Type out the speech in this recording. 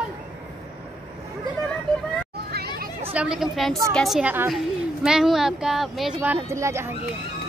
अस्सलाम वालेकुम फ्रेंड्स, कैसे हैं आप? मैं हूं आपका मेज़बान अब्दुल्ला जहांगीर।